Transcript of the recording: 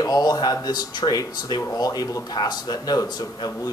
All had this trait, so they were all able to pass to that node. So evolution.